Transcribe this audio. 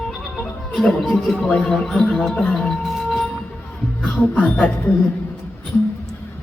กระหม่อมฉันจะคอยหาผักหาปลา เข้าป่าตัดฟืน